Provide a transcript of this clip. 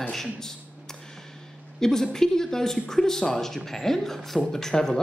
Nations. It was a pity that those who criticised Japan thought the traveller